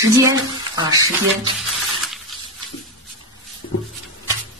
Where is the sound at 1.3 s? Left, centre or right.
Centre.